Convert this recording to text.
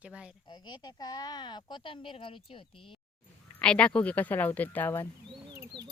बाहेर. अगे त्याका कोथंबीर घालूची होती. आई दाखव की कसं लावतो आव्हान.